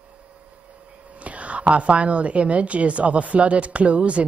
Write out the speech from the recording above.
Our final image is of a flooded close in